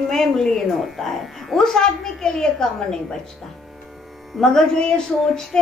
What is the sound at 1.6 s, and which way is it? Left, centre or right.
A woman's voice, centre.